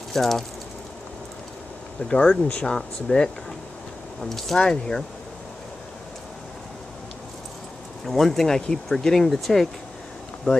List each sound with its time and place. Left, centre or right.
0.1 s speech: centre
2.0 s speech: left
8.0 s speech: centre
10.5 s speech: left